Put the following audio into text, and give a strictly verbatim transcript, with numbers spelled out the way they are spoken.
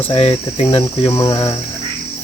Ay titingnan ko yung mga.